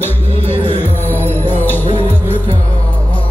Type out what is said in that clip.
Long, long.